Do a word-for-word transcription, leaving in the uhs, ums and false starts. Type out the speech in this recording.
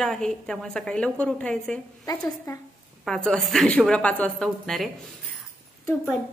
आहे, त्यामुळे सकाळी लवकर उठायचे. पाच वाजता. पाच वाजता. शुभ्रा पाच वाजता उठणार आहे. तू पण.